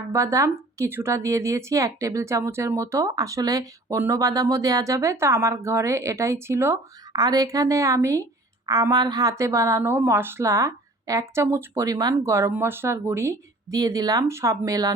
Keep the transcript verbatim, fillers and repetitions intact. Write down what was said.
বাদাম কিছুটা দিয়ে দিয়েছি, এক টেবিল চামচের মতো। আসলে অন্য বাদামও দেওয়া যাবে, তো আমার ঘরে এটাই ছিল। আর এখানে আমি আমার হাতে বানানো মশলা এক চামচ পরিমাণ গরম মশলার গুঁড়ি দিয়ে দিলাম সব মেলানো।